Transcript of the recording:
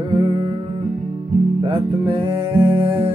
That the man.